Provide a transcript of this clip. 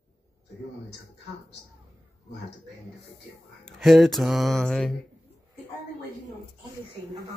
So if you don't want me to tell the cops, you're gonna have to pay me to forget what I know. Hair time. The only way you know anything about